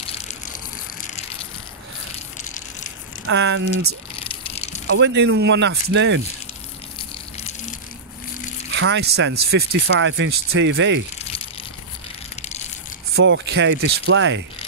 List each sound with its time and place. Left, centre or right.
3.3 s speech: right
4.2 s a sound: centre
4.9 s speech: right
7.3 s gush: left
8.7 s speech: right
12.4 s crushing: left
13.1 s speech: right